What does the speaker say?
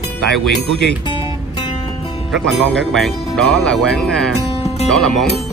Tại huyện Củ Chi. Rất là ngon các bạn. Đó là quán, đó là món.